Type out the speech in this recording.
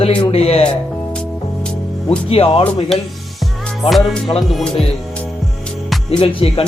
முதலினுடைய முக்கிய ஆளுமைகள் பலரும் கலந்து கொண்டு நிகழ்ச்சியை.